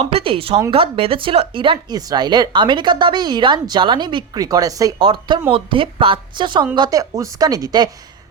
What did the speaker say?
সম্প্রতি সংঘাত বেঁধেছিল ইরান ইসরায়েলের। আমেরিকার দাবি, ইরান জ্বালানি বিক্রি করে সেই অর্থের মধ্যে প্রাচ্য সংঘাতে উস্কানি দিতে।